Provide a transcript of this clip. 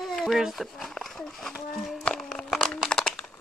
Where's the...